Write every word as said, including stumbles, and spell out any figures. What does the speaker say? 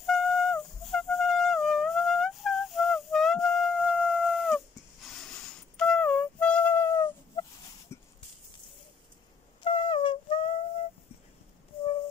(no speech)